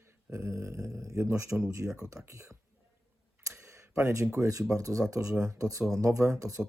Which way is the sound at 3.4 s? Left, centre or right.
Right.